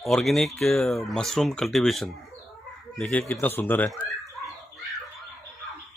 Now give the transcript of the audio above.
Organic mushroom cultivation देखिए कितना सुंदर है।